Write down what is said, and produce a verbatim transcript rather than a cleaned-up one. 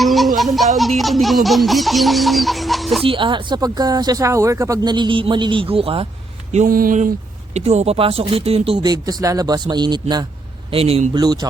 Yung anong tawag dito, hindi ko mabanggit yung sa C R, sa pagka sa shower kapag nalili, maliligo ka, yung ito, papasok dito yung tubig, tapos lalabas, mainit na. Ayun yung blue tsaka.